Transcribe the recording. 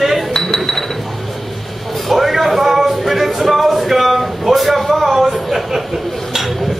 Holger Faust, bitte zum Ausgang! Holger Faust!